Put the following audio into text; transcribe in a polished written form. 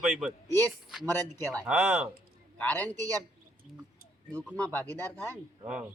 ભાઈબંધ. એ મરદ કહેવાય. કારણ કે યાર, દુઃખમાં ભાગીદાર થાય ને.